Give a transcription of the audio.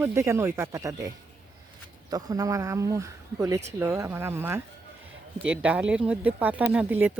মধ্যে কেন ওই পাতাটা দেয়? তখন আমার আম্মু বলেছিল, আমার আম্মা, যে ডালের মধ্যে পাতা না দিলে তো।